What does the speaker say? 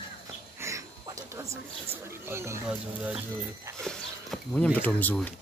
Watoto wazuri wazuri. Watoto wazuri wazuri. Mwenye mtoto mzuri.